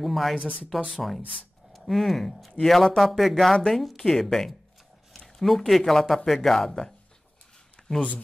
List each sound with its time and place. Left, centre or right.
0.0 s speech: centre
3.1 s speech: centre
5.2 s a sound: centre
5.7 s speech: centre